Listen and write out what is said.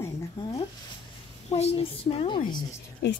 Huh? What are you smelling? Is